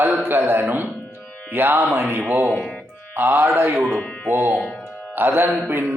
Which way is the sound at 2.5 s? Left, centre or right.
Centre.